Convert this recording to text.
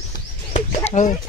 ହଉ।